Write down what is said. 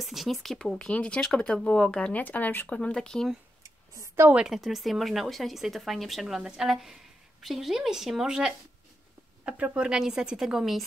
Dosyć niskie półki, gdzie ciężko by to było ogarniać, ale na przykład mam taki stołek, na którym sobie można usiąść i sobie to fajnie przeglądać. Ale przyjrzyjmy się może a propos organizacji tego miejsca.